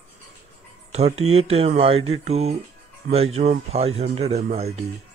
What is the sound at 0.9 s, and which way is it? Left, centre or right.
Speech, right.